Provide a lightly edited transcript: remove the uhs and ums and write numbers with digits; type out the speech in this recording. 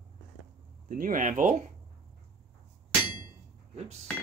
The new anvil, oops.